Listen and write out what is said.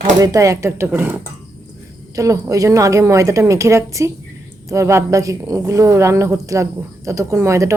হবে তাই একটা একটা করে। চলো ওই জন্য আগে ময়দাটা মেখে রাখছি, তোমার বাদ বাকিগুলো রান্না করতে লাগবো। ততক্ষণ ময়দাটা।